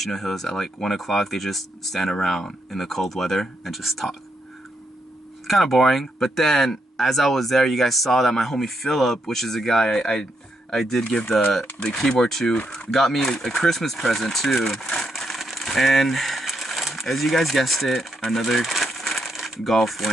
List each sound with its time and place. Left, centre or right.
0.0 s speech: centre
5.5 s speech: centre
11.1 s speech: centre
12.0 s speech: centre
12.5 s speech: left
12.9 s speech: centre